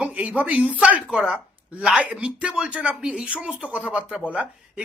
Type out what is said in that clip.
এবং এইভাবে ইনসাল্ট করা, লাই মিথ্যে বলছেন আপনি, এই সমস্ত কথাবার্তা বলা।